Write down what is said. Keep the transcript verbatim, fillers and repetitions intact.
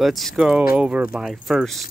Let's go over my first.